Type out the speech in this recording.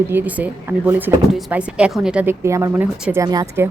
দিয়ে দিছে। আমি বলেছিলাম একটু স্পাইসি। এখন এটা দেখতে আমার মনে হচ্ছে যে আমি আজকে।